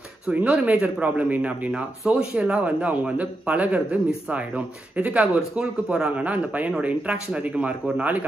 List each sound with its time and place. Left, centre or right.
0.3 s a man's voice: right
2.6 s a man's voice: right
5.2 s a man's voice: centre